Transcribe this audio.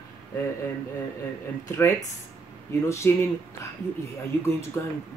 threats, you know, shaming. Are you going to go and